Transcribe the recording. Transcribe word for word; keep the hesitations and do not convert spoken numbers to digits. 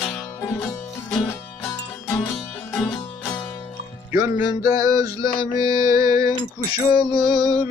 Gönlümde özlemin kuş olur.